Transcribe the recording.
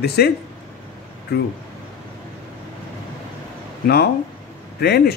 This is true. Now train.